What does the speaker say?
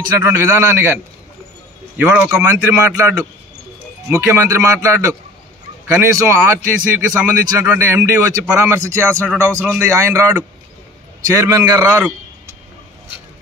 ఇచ్చినటువంటి విధానాన్ని కానీ ఇవాళ ఒక మంత్రి మాట్లాడు, ముఖ్యమంత్రి మాట్లాడు, కనీసం ఆర్టీసీకి సంబంధించినటువంటి ఎండీ వచ్చి పరామర్శ చేయాల్సినటువంటి అవసరం ఉంది. ఆయన రాడు, చైర్మన్ గారు రారు.